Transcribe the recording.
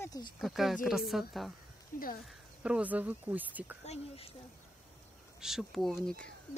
Какая красота. Да. Розовый кустик. Конечно. Шиповник.